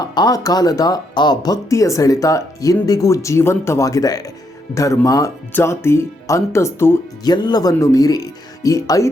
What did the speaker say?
ಆ ಕಾಲದ ಆ ಭಕ್ತಿಯ ಸೆಳೆತ ಇಂದಿಗೂ ಜೀವಂತವಾಗಿದೆ. ಧರ್ಮ, ಜಾತಿ, ಅಂತಸ್ತು ಎಲ್ಲವನ್ನು ಮೀರಿ ಈ